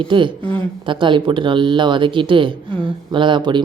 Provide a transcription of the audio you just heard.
தக்காளி போட்டு நல்லா வதக்கிட்டு மிளகாய் பொடி.